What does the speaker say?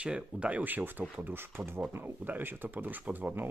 Udają się w tą podróż podwodną. Udają się w tą podróż podwodną.